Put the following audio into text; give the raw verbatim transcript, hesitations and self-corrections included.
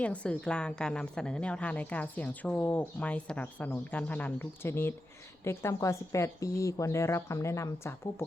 ยงสื่อกลางการนำเสนอแนวทางในการเสี่ยงโชค ไม่สนับสนุนการพนันทุกชนิด เด็กต่ำกว่า สิบแปด ปี ควรได้รับคำแนะนำจากผู้ปก